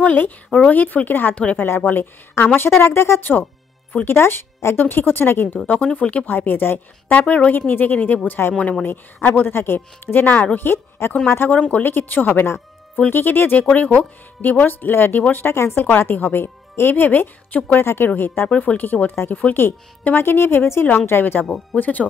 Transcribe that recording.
বললেই রোহিত ফুলকির হাত ধরে ফেলে আর বলে, আমার সাথে রাগ দেখাচ্ছ ফুলকি দাস, একদম ঠিক হচ্ছে না কিন্তু। তখনই ফুলকি ভয় পেয়ে যায়। তারপরে রোহিত নিজেকে নিজে বুঝায় মনে মনে আর বলতে থাকে যে না রোহিত, এখন মাথা গরম করলে কিচ্ছু হবে না, ফুলকিকে দিয়ে যে করেই হোক ডিভোর্সটা ক্যান্সেল করাতেই হবে। এই ভেবে চুপ করে থাকে রোহিত। তারপরে ফুলকিকে বলতে থাকে, ফুলকি তোমাকে নিয়ে ভেবেছি লং ড্রাইভে যাব, বুঝেছো?